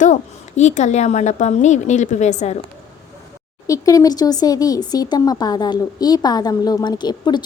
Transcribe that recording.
ఈ కళ్యాణ మండపంని నిలిపివేశారు. ఇక్కడ మీరు చూసేది సీతమ్మ పాదాలు. ఈ పాదంలో మనకి ఎప్పుడు.